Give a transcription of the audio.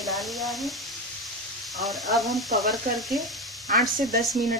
मिला लिया है और अब हम कवर करके 8 से 10 मिनट।